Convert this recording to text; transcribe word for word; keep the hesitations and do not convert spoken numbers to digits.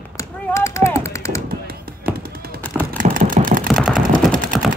Three hundred.